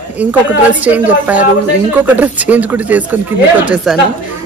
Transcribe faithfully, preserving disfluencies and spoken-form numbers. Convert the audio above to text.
ఇంకొక dress change చెప్పారు, ఇంకొక డ్రెస్ చేంజ్ కూడా చేసుకుని కిందకి వచ్చేసాను.